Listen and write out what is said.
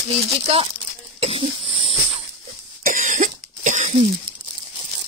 Frigica.